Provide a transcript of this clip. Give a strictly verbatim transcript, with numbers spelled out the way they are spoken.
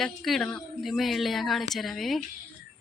ഇതൊക്കെ ഇടണം. ഇത് മേളിൽ ഞാൻ കാണിച്ചു തരാവേ.